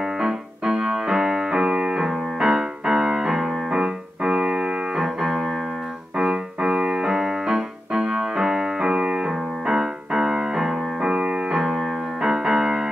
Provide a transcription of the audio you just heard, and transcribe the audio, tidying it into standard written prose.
(no speech)